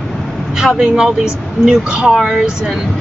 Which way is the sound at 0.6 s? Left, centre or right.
Centre.